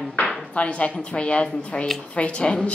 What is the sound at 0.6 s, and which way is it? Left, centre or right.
A woman's voice, left.